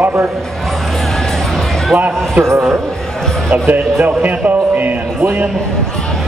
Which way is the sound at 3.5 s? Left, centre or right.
Right.